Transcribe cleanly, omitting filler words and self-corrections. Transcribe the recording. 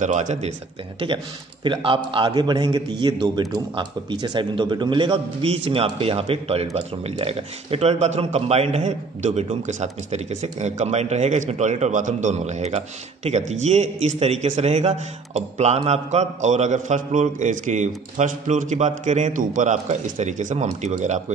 दरवाज़ा दे सकते हैं, ठीक है। फिर आप आगे बढ़ेंगे तो ये दो बेडरूम आपको पीछे साइड में दो बेडरूम मिलेगा और बीच में आपको यहाँ पे एक टॉयलेट बाथरूम मिल जाएगा। ये toilet bathroom combined है, दो बेडरूम के साथ में इस तरीके से कंबाइंड रहेगा, इसमें टॉयलेट और बाथरूम दोनों रहेगा, ठीक है। तो ये इस तरीके से रहेगा और प्लान आपका। और अगर फर्स्ट फ्लोर, इसकी फर्स्ट फ्लोर की बात करें तो ऊपर आपका इस तरीके से ममटी वगैरह आपको।